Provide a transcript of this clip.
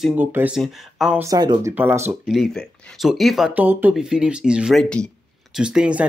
Single person outside of the palace of Ile-Ife. So if at all Tobi Phillips is ready to stay inside